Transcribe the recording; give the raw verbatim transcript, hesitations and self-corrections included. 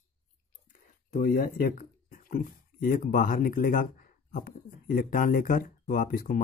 तो यह एक एक बाहर निकलेगा आप इलेक्ट्रॉन लेकर, तो आप इसको।